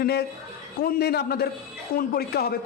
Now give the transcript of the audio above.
কোন দিন আপনাদের কোন পরীক্ষা হবে।